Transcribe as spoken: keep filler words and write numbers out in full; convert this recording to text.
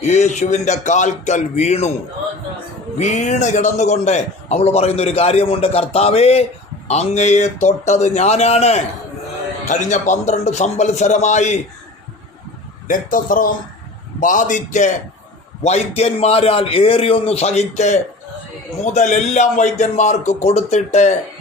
യേശുവിൻ്റെ കാൽക്കൽ വീണു. വീണ് കിടന്നുകൊണ്ട് അവൾ പറയുന്നൊരു കാര്യമുണ്ട്, കർത്താവേ, അങ്ങയെ തൊട്ടത് ഞാനാണ്. കഴിഞ്ഞ പന്ത്രണ്ട് സംവത്സരമായി രക്തസ്രവം ബാധിച്ച് വൈദ്യന്മാരാൽ ഏറിയൊന്ന് സഹിച്ച് മുതലെല്ലാം വൈദ്യന്മാർക്ക് കൊടുത്തിട്ട്.